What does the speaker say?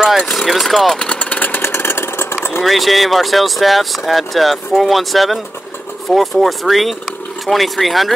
Price. Give us a call. You can reach any of our sales staffs at 417-443-2300.